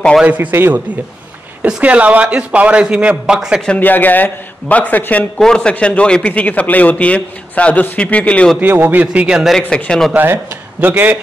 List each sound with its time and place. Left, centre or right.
0.2 s a man's voice: right
0.5 s a man's voice: right
1.8 s a man's voice: centre
3.8 s a man's voice: left
5.4 s a man's voice: centre
8.5 s a man's voice: right
9.8 s speech: centre
10.1 s a man's voice: right